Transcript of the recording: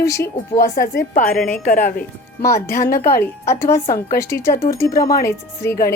दिवशी उपवासाचे पारणे करावे. माध्यान्हकाळी अथवा संकष्टी चतुर्थीप्रमाणेच श्री गणेश.